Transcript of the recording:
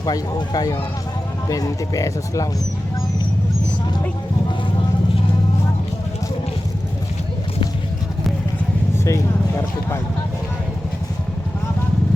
Ukay-ukay, oh. 20 pesos lang. Sale, 35.